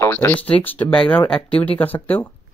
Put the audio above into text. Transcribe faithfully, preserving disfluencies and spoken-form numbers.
Restrict background activity कर सकते हो।